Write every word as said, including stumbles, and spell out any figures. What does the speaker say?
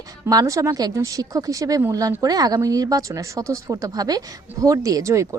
মানুষ আমাকে একজন শিক্ষক হিসেবে মূল্যায়ন করে আগামী নির্বাচনে স্বতঃস্ফূর্তভাবে ভোট দিয়ে জয়ী করবে।